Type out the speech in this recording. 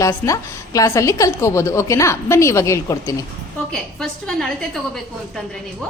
ಕ್ಲಾಸಲ್ಲಿ ಕಲ್ತ್ಕೋಬೋದು, ಓಕೆನಾ? ಬನ್ನಿ, ಇವಾಗ ಹೇಳ್ಕೊಡ್ತೀನಿ. ಓಕೆ, ಫಸ್ಟ್ ಒಂದು ಅಳತೆ ತಗೋಬೇಕು ಅಂತಂದ್ರೆ ನೀವು.